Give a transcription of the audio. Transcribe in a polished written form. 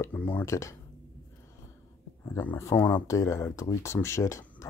The market. I got my phone update. I had to delete some shit.